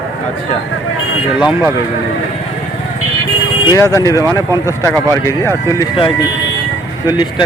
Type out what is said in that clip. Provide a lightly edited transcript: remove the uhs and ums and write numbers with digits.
আচ্ছা, এই যে লম্বা বেগুন, এগুলো 2000 নেবে, মানে 50 টাকা পার কেজি। আর 40 টাকা, 40 টাকা।